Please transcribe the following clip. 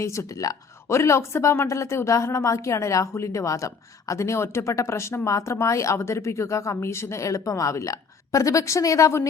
ഉന്നയിച്ചിട്ടില്ല. ഒരു ലോക്സഭാ മണ്ഡലത്തെ ഉദാഹരണമാക്കിയാണ് രാഹുലിന്റെ വാദം. അതിനെ ഒറ്റപ്പെട്ട പ്രശ്നം മാത്രമായി അവതരിപ്പിക്കുക കമ്മീഷന് എളുപ്പമാവില്ല. പ്രതിപക്ഷ നേതാവ്.